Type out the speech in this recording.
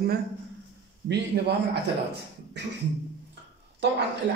بنظام العتلات. طبعا.